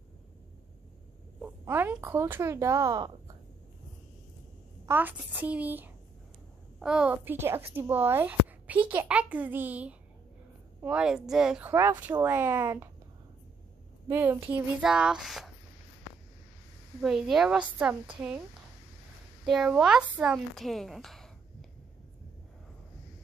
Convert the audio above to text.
Uncultured dog. Off the TV. Oh, a PKXD boy. PKXD. What is this? Crafty Land. Boom, TV's off. Wait, there was something. There was something.